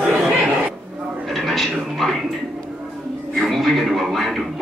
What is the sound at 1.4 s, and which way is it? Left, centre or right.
Speech, centre.